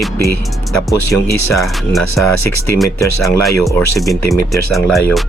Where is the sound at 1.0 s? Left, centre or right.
Left.